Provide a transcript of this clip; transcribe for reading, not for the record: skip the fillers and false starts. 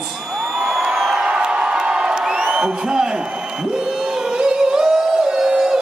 Okay.